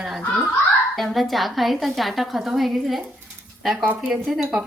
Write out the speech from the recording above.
আসবো। আমরা চা খাই, তা চাটা খতম হয়ে গেছে, তা কফি আছে, তা কফি।